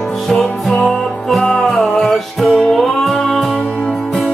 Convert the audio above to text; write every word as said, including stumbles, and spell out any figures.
Schon vor paar Stunden.